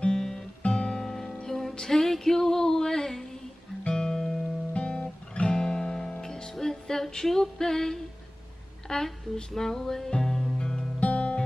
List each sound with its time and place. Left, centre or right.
0.0 s music: centre
4.7 s guitar: left
5.5 s music: centre
11.0 s music: left